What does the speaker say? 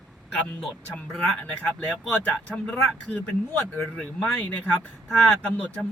กำหนดชำระนะครับ แล้วก็จะชำระคืนเป็นงวดหรือไม่นะครับ ถ้ากำหนดชำ